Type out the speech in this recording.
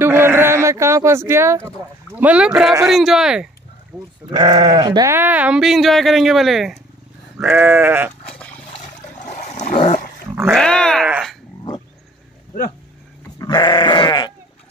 तू बोल रहा है मैं कहाँ फंस गया, मतलब बराबर इंजॉय। हम भी इंजॉय करेंगे भले।